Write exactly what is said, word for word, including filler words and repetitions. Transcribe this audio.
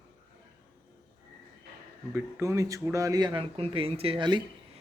బిట్టుని చూడాలి అని అనుకుంటే ఏం చేయాలి?